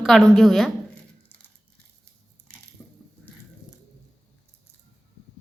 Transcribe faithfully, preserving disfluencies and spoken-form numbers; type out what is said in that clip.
काढून घेऊया.